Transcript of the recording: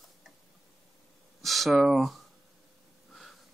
So.